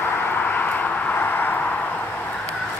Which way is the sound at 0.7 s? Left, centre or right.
Left.